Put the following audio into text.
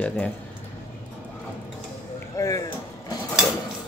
जाते हैं। चलो।